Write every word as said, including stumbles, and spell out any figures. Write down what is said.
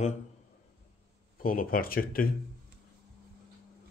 Polo parketdir.